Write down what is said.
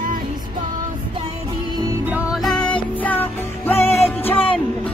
Risposte di violenza, 2 dicembre.